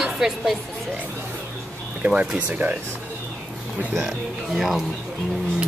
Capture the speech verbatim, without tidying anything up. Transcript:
First places today. Look at my pizza, guys. Look at that. Yum. Mm.